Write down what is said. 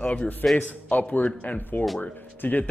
Of your face upward and forward to get